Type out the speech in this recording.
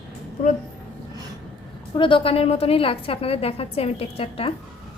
পুরো পুরো দোকানের মতনই লাগছে। আপনাদের দেখাচ্ছি আমি টেক্সচারটা।